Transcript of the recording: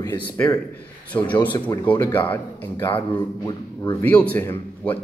His Spirit. So Joseph would go to God, and God would reveal to him what